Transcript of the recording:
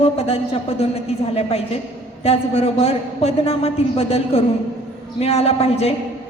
पदांच्या पदोन्नती झाल्या पाहिजेत. त्याचबरोबर पदनामातील बदल करून मिळाला पाहिजे.